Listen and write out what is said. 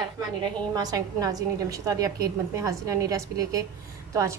रहमानिर्रहीम। नाज़रीन, जमशेद आपकी खिदमत में हाजिर है नई रेसिपी लेके। तो आज।